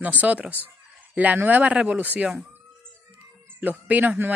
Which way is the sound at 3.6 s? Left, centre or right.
Right.